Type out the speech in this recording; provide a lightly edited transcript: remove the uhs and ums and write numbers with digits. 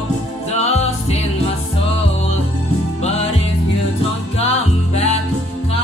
Dust in my soul. But if you don't come back.